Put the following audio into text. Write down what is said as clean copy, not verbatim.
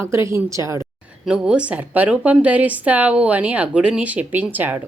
ఆగ్రహించాడు. నువ్వు సర్పరూపం ధరిస్తావు అని అగజుడిని శపించాడు.